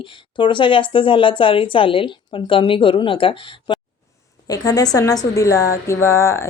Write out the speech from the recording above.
थोडासा जास्त झाला तरी चालेल, पण कमी करू नका. पण एखाद्या सणासुदीला किंवा.